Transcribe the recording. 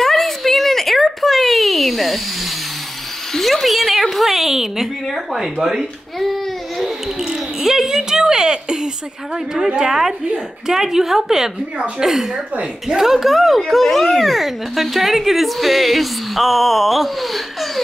Daddy's being an airplane. You be an airplane. You be an airplane, buddy. Yeah, you do it. He's like, how do I do it, Dad? Dad, you help him. Come here, I'll show you an airplane. Yeah, go, go, go learn. I'm trying to get his face. Oh.